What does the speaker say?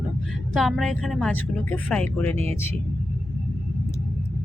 তো আমরা এখানে মাছগুলোকে ফ্রাই করে নিয়েছি।